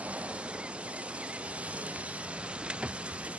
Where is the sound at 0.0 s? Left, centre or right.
Right.